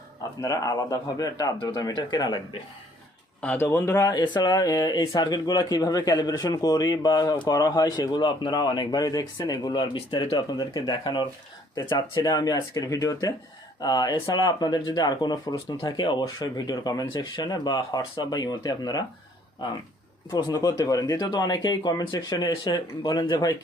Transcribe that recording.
আপনারা আলাদাভাবে একটা আর্দ্রতা মিটার কেনা লাগবে। তো বন্ধুরা, এছাড়া এই সার্কিটগুলো কীভাবে ক্যালিব্রেশন করি বা করা হয় সেগুলো আপনারা অনেকবারই দেখছেন, এগুলো আর বিস্তারিত আপনাদেরকে দেখানোর চাচ্ছি না আমি আজকের ভিডিওতে। এছাড়া আপনাদের যদি আর কোনো প্রশ্ন থাকে অবশ্যই ভিডিওর কমেন্ট সেকশনে বা হোয়াটসঅ্যাপ বা ইমোতে আপনারা প্রশ্ন করতে পারেন। দ্বিতীয়ত, অনেকেই কমেন্ট সেকশনে এসে বলেন যে ভাই।